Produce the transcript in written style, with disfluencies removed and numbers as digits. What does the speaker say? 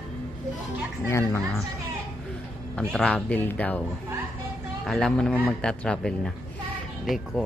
Yan, mga pang-travel daw. Alam mo naman magta-travel na. Decor.